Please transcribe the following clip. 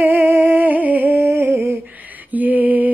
ये।